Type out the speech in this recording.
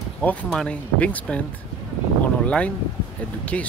Of money being spent on online education.